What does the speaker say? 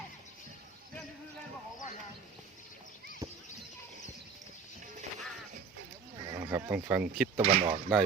ครับต้องฟังทิศตะวันออกได้